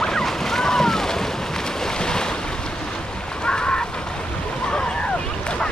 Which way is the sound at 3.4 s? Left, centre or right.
Left.